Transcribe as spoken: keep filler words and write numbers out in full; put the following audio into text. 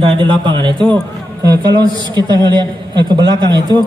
Di lapangan itu eh, kalau kita ngelihat eh, ke belakang itu.